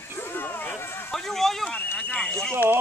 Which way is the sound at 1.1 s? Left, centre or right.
Centre.